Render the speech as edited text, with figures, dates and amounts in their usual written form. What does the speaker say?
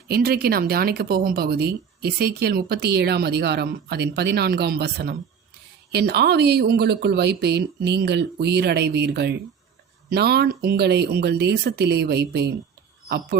இன்றைக்கு நாம் தியானிக்கப் போகும் பகுதி எசேக்கியேல் 37ஆம் அதிகாரம் அதன் 14ஆம் வசனம். என் ஆவியை உங்களுக்குள் வைப்பேன், நீங்கள் உயிரடைவீர்கள். நான் உங்களை உங்கள் தேசத்திலே வைப்பேன். அப்பொழுது.